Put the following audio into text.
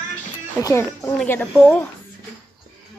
Okay, I'm gonna get the ball.